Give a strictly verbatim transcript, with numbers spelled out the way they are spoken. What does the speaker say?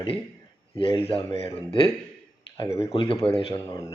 ஜெயலலிதா அம்மையார் வந்து அங்கே போய் குளிக்க போகிறேன்னு சொன்னோடனே.